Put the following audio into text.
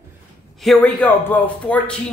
Here we go, bro. 14